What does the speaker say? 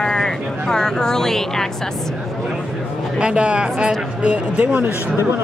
Our early access. And they want to.